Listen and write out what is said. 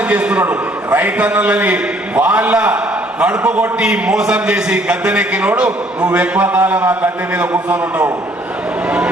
చేస్తున్నాడు. రైతన్నలని వాళ్ళ కడుపు కొట్టి మోసం చేసి గద్దెనెక్కినోడు నువ్వు ఎక్కువ కాలం ఆ గద్దె మీద కూర్చొని ఉండవు.